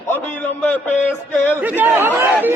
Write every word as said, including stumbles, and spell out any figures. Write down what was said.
অবিলম্বে pay scale.